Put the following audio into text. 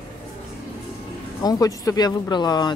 Он хочет, чтобы я выбрала.